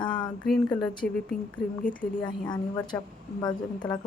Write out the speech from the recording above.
Green कलरची whipping cream घेतलेली आहे आणि वरच्या बाजूने त्याला.